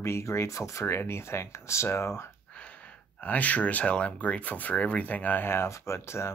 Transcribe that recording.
Be grateful for anything. So I sure as hell am grateful for everything I have, but